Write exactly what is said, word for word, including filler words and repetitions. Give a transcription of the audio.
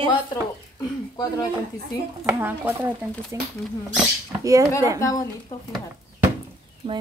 Cuatro, cuatro setenta y cinco. Ajá, cuatro setenta y cinco. Uh-huh. Y este, Pero está bonito, fíjate.